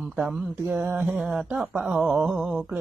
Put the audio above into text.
Tăm tơgê hia tŏ pă hô klê.